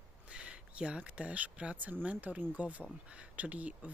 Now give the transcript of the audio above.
Jak też pracę mentoringową, czyli